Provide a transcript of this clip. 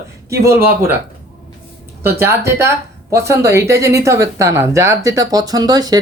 কি বলবো আপুরা। তো যার যেটা পছন্দ এইটাই যে নিতে হবে তা না, যার যেটা পছন্দ হয়।